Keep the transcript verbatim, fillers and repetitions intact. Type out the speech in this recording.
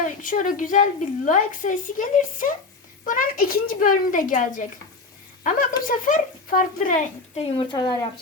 Şöyle güzel bir like sayısı gelirse bunun ikinci bölümü de gelecek. Ama bu sefer farklı renkte yumurtalar yapacağım.